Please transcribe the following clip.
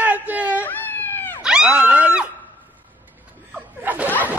That's it. All right, ready?